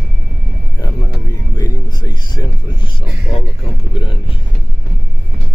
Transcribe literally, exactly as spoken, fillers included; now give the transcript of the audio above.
É a nave Guerino seiscentos de São Paulo a Campo Grande.